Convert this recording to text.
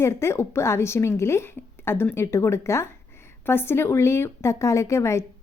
ചേർത്ത് ഉപ്പ് ആവശ്യമെങ്കിൽ അതും ഇട്ട് കൊടുക്കുക. ഫസ്റ്റിൽ ഉള്ളി തക്കാളിയൊക്കെ.